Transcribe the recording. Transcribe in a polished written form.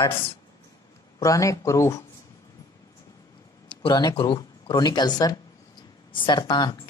पुराने कुरूह, chronic ulcer, सरतान।